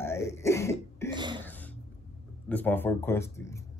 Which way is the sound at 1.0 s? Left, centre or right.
Centre.